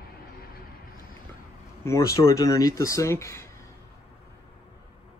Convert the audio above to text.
More storage underneath the sink.